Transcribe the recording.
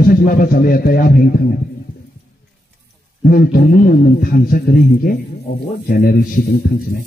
Ma bachalaiya tai abhai wng thangnai. Nwng tongmungno nwng thansa kwrwi hinkhe obo general seat wng thangsinai.